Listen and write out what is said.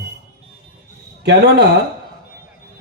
কেননা।